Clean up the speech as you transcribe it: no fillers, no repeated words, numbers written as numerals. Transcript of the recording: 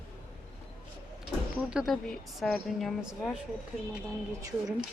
Burada da bir sardunyamız var. Şöyle kırmadan geçiyorum.